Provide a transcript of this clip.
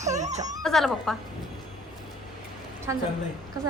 कसं झालं पप्पा? छान झालं. कसं?